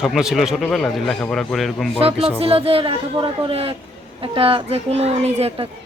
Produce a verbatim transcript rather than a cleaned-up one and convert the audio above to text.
স্বপ্ন ছিল ছোটবেলা যে লেখাপড়া করে এরকম বড় কিছু স্বপ্ন ছিল যে লেখাপড়া করে একটা যে কোনো নিজে একটা।